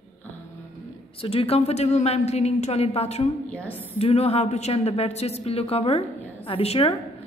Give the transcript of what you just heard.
So do you comfortable, ma'am, cleaning toilet bathroom? Yes. Do you know how to change the bed sheets, pillow cover? Yes. Are you sure?